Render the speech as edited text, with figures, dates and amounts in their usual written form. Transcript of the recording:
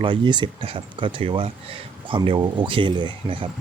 120 นะครับ ก็ถือว่าความเร็วโอเคเลยนะครับ